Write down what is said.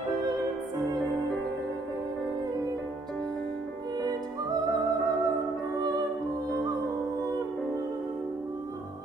Mit wunderbarem.